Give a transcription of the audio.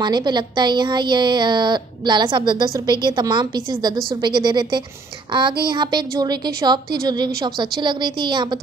पैमाने पे लगता है। यहाँ ये लाला साहब 10-10 रुपए के तमाम पीसेस 10-10 रुपए के दे रहे थे। आगे यहाँ पे एक ज्वेलरी की शॉप थी, ज्वेलरी की शॉप अच्छी लग रही थी। यहाँ पर।